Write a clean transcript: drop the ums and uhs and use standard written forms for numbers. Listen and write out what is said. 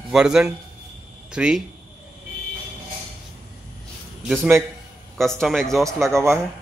Version 3, जिसमें custom exhaust लगा हुआ है।